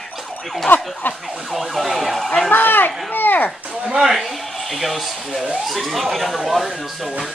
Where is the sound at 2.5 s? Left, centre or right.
Left.